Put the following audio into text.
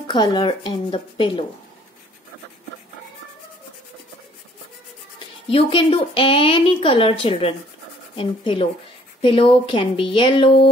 Color in the pillow. You can do any color, children, in pillow. Pillow can be yellow,